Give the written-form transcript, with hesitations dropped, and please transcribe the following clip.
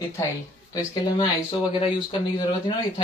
Ethyl. तो इसके लिए हमें आइसो वगैरह यूज करने की जरूरत नहीं और इथाइल।